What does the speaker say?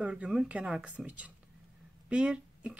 Örgümün kenar kısmı için. 1, 2.